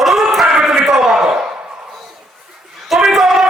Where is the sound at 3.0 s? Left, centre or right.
Centre.